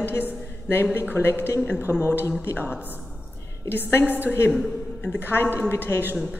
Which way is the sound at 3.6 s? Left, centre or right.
Left.